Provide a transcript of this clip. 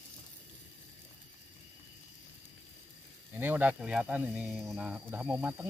Ini udah kelihatan, ini udah mau mateng.